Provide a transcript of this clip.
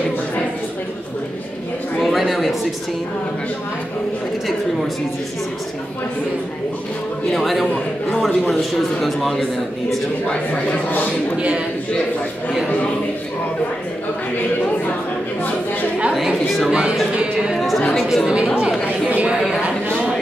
Well, right now we have 16. I could take 3 more seasons to 16. You know, you don't want to be one of those shows that goes longer than it needs to. Yeah. Thank you so much. Nice to meet you too.